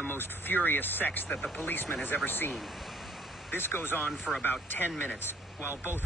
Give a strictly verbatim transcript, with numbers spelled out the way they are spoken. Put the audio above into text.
The most furious sex that the policeman has ever seen. This goes on for about ten minutes, while both